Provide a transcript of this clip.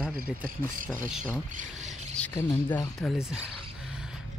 בבית הכנסת הראשון. יש כאן אנדרטה לזכר.